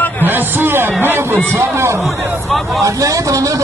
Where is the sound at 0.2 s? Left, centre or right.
Right.